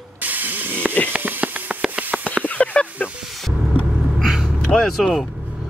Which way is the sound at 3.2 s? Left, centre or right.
Centre.